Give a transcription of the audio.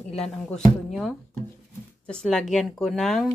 Ilan ang gusto nyo. Tapos lagyan ko ng